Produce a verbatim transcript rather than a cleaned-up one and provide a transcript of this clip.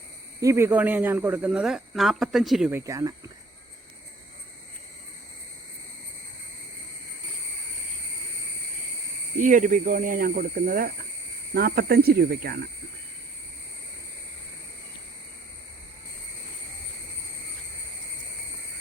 ഈ ബിഗോണിയ ഞാൻ കൊടുക്കുന്നത് നാൽപ്പത്തഞ്ച് രൂപയ്ക്കാണ്. ഈ ഒരു ബിഗോണിയ ഞാൻ കൊടുക്കുന്നത് നാൽപ്പത്തഞ്ച് രൂപയ്ക്കാണ്.